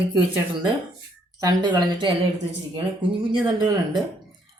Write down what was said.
വെച്ചിട്ടുണ്ട്. തണ്ട് കളഞ്ഞിട്ട് എല്ലാം എടുത്ത് വെച്ചിരിക്കുകയാണ്. കുഞ്ഞു കുഞ്ഞു തണ്ടുകളുണ്ട്.